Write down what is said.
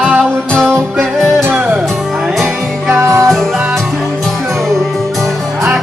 I would know better. I ain't got a lot to show. I